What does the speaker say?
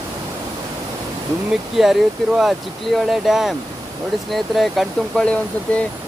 ದುಮ್ಮಿಕ್ಕಿ ಹರಿಯುತ್ತಿರುವ ಚಿಕ್ಲಿಹೊಳೆ ಡ್ಯಾಮ್ ನೋಡಿ ಸ್ನೇಹಿತರೆ, ಕಣ್ ತುಂಬ್ಕೊಳ್ಳಿ ಒಂದ್ಸತಿ.